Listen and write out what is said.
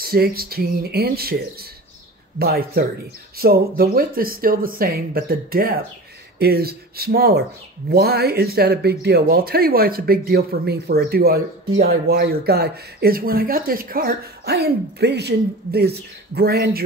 16 inches by 30. So the width is still the same, but the depth is smaller. Why is that a big deal? Well, I'll tell you why it's a big deal for me, for a DIYer guy, is when I got this cart, I envisioned this grandeur.